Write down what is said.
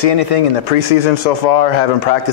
See anything in the preseason so far, having practiced?